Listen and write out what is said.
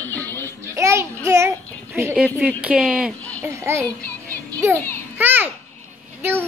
If you can. Hi.